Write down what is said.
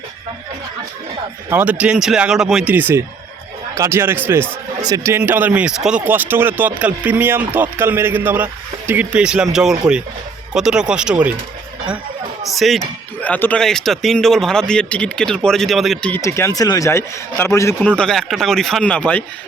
আমাদের ট্রেন ছিল 11:35-এ কাটিহার এক্সপ্রেস, সে ট্রেনটা আমাদের মিস। কত কষ্ট করে তৎকাল প্রিমিয়াম তৎকাল মেরে কিন্তু আমরা টিকিট পেয়েছিলাম জগর করে, কতটা কষ্ট করে। হ্যাঁ, সেই এত টাকা এক্সট্রা 3 ডবল ভাড়া দিয়ে টিকিট কেটার পরে যদি আমাদেরকে টিকিটটি ক্যান্সেল হয়ে যায়, তারপরে যদি কোনো টাকা একটা টাকা রিফান্ড না পাই।